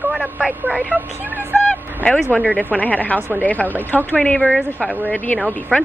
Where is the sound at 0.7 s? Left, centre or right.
Right.